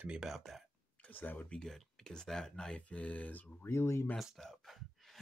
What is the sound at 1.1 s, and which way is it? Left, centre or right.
Speech, left.